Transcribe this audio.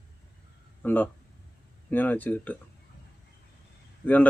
ഉണ്ടോ, ഇങ്ങനെ വെച്ച് കിട്ടുക. ഇത് കണ്ടോ.